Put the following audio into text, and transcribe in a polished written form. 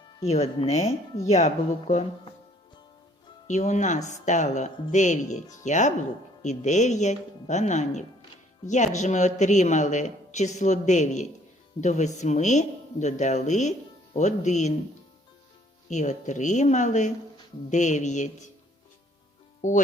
І одне яблуко. І у нас стало 9 яблук і 9 бананів. Як же ми отримали число 9? До 8 додали 1 і отримали 9.